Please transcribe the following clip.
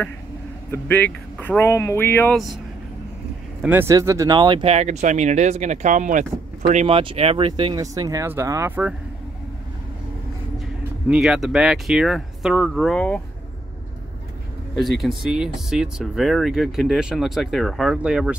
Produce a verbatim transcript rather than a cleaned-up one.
The big chrome wheels. And this is the Denali package, so I mean, it is gonna come with pretty much everything this thing has to offer. And you got the back here, third row. As you can see, seats are very good condition. Looks like they were hardly ever